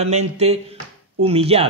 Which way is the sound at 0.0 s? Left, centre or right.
Centre.